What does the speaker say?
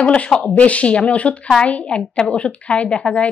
এগুলো বেশি। আমি ওষুধ খাই, একটা ওষুধ খাই, দেখা যায়।